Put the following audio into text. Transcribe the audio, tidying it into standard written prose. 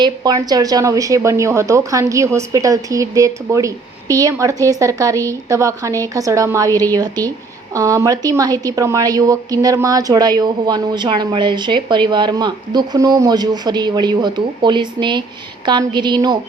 પણ ચર્ચાનો વિષય બન્યો હતો. ખાનગી હોસ્પિટલથી death body PM અર્થે સરકારી દવાખાને ખસેડવામાં આવી રહી હતી. મળતી માહિતી પ્રમાણે યુવક કિન્નરમાં જોડાયો હોવાનું જાણ મળેલ છે. પરિવારમાં દુઃખનું મોજું ફરી વળ્યું હતું. પોલીસને કામગીરીનો.